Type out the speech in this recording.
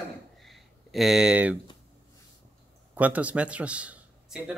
¿Cuántos metros?